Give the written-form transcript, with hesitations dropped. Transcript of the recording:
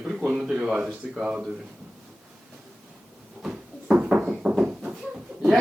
Прикольно ти лазиш, цікаво дуже. Я